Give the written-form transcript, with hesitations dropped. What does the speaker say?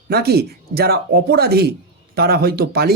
নাকি যারা অপরাধী তারা হয়তো পালিয়ে।